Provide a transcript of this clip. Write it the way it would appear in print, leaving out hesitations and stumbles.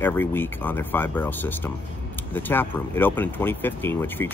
Every week on their 5-barrel system. The tap room, it opened in 2015, which features